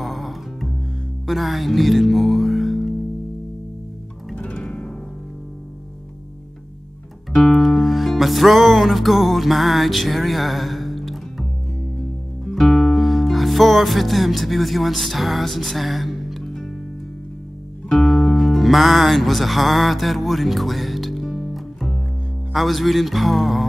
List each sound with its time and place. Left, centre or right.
0.0 s music: centre
4.4 s music: left
7.3 s music: centre
12.5 s music: centre
17.8 s speech: centre
21.5 s music: centre
22.5 s speech: centre